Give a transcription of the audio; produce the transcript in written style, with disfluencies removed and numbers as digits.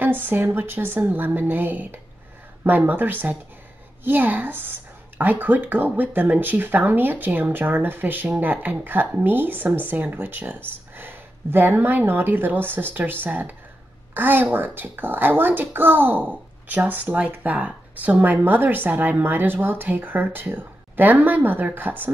And sandwiches and lemonade. My mother said, yes, I could go with them, and she found me a jam jar and a fishing net and cut me some sandwiches. Then my naughty little sister said, I want to go, I want to go. Just like that. So my mother said I might as well take her too. Then my mother cut some